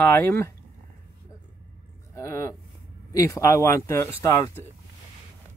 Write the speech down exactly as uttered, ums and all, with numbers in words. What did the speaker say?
Time uh, if I want to start.